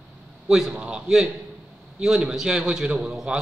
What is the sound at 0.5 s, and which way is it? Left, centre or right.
A man's voice, centre.